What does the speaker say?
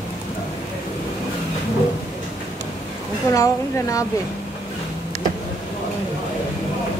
Ang kunawa ko siya nabi.